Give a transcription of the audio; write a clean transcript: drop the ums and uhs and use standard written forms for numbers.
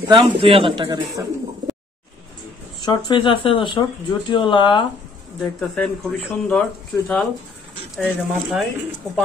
দাম 2000 টাকা racer. Short face আছে দর্শক, জুটিওয়ালা দেখতেছেন, খুবই সুন্দর চুইঠাল, এই যে মাথায়।